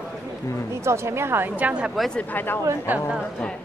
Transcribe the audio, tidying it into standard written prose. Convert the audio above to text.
你走前面好了，你这样才不会一直拍到我们。不能等到。对。